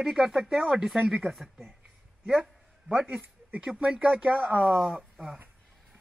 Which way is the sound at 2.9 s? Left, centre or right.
Right.